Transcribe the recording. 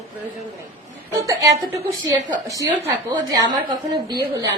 প্রয়োজন নেই। তো এতটুকু শিওর থাকো যে আমার কখনো বিয়ে হলে।